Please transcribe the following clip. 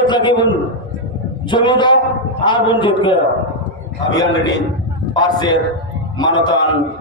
ᱞᱟᱹᱜᱤᱫ ᱵᱚᱱ ᱡᱩᱢᱤᱫᱚᱜ ᱟᱨ ᱵᱚᱱ ᱡᱤᱛᱠᱟᱹᱨᱚᱜ᱾ ᱟᱵᱷᱤᱭᱟᱱ ᱨᱤᱱᱤᱡ ᱯᱟᱨᱥᱮᱛ ᱢᱟᱱᱚᱛᱟᱱ।